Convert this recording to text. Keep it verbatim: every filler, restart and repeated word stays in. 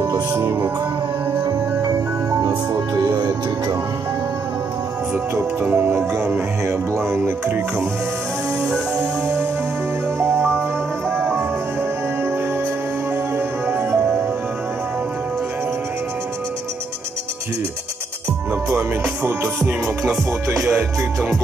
Фотоснимок, на фото я и ты там, затоптаны ногами и облаяны криком. Yeah. На память фотоснимок, на фото я и ты там.